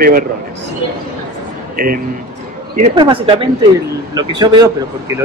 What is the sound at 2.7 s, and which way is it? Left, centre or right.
A man's voice, centre.